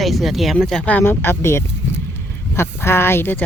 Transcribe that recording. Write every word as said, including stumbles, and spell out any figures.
ส่เสื้อแถมนะจ๊ะพามาอัปเดต ผักพายด้วยจ้ะ.